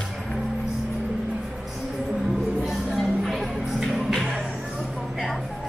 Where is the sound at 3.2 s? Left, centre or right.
Centre.